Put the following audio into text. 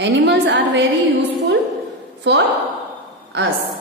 Animals are very useful for us.